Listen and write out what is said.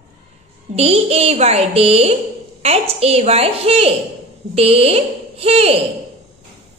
D-A-Y day, H-A-Y hay, day, hay.